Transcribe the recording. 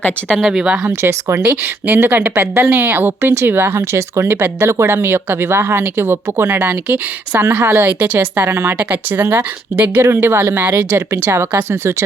ఖచ్చితంగా వివాహం చేసుకోండి. ఎందుకంటే పెద్దల్ని ఒప్పించి వివాహం చేసుకోండి. పెద్దలు కూడా మీ యొక్క వివాహానికి ఒప్పుకొనడానికి సన్నాహాలు అయితే చేస్తారనమాట. ఖచ్చితంగా దగ్గరుండి వాళ్ళు మ్యారేజ్ జరిపించే అవకాశం సూచన.